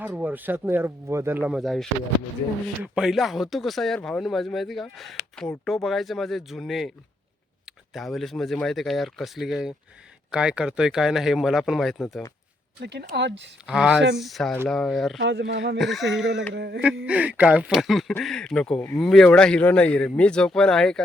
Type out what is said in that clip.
वर्षात यार बदलला माझं आयुष्य यार. म्हणजे पहिला होतो कसा यार भावाने माझे, माहिती का, फोटो बघायचे माझे जुने त्यावेळेस, म्हणजे माहिती आहे का यार, कसली काय काय करतोय काय ना हे मला पण माहित नव्हतं. लेकिन आज आज साला यार. आज मामा मेरे से हीरो लग रहा है. काय पण नको, मी एवढा हिरो नाही रे, मी जो पण आहे का.